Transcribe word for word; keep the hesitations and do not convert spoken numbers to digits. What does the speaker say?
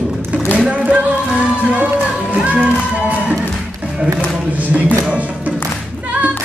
And I don't want your intention. Heb je dan anders zie ik was?